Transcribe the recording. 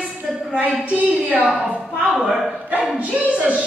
The criteria of power that Jesus